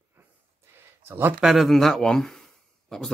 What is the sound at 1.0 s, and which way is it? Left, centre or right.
Speech, right.